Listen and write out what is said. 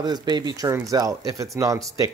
This baby turns out if it's non-stick.